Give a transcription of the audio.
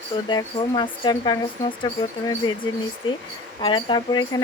তো দেখো মাছটা আমি পাঙ্গাস মাছটা প্রথমে ভেজে নিছি, আর তারপর এখানে।